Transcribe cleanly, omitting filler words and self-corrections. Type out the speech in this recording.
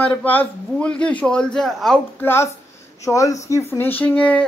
हमारे पास वूल के शॉल्स है, out class shawls की फिनिशिंग है।